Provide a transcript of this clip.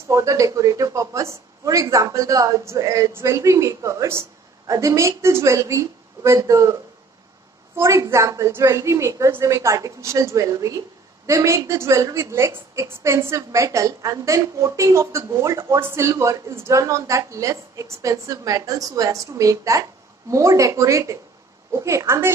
For the decorative purpose. For example, the jewelry makers, they make the jewelry with the, for example, jewelry makers, they make artificial jewelry. They make the jewelry with less expensive metal, and then coating of the gold or silver is done on that less expensive metal so as to make that more decorative. Okay, and they